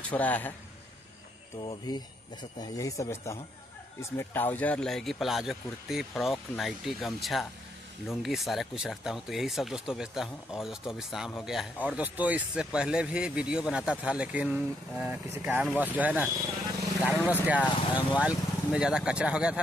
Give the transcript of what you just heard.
हो रहा है तो अभी देख सकते हैं यही सब बेचता हूँ। इसमें trouser, legging, palazzo, kurti, frock, nightie, गमछा, लुंगी सारे कुछ रखता हूँ। तो यही सब दोस्तों बेचता हूँ। और दोस्तों अभी शाम हो गया है। और दोस्तों इससे पहले भी वीडियो बनाता था, लेकिन किसी कारणवश जो है ना, कारणवश क्या, मोबाइल में ज़्यादा कचरा हो गया था।